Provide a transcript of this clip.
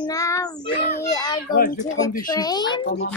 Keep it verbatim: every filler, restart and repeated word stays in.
Now we are going to the train.